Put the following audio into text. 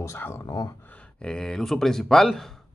Usado, ¿no? El uso principal.